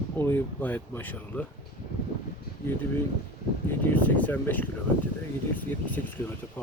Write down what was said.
Olayı gayet başarılı. 7785 kilometrede, 778 kilometre.